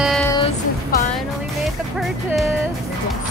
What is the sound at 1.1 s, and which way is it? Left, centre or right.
Music, centre.